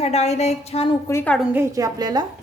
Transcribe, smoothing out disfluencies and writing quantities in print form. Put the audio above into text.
ह्या डाळीला एक छान उकळी काढून घ्यायची आपल्याला.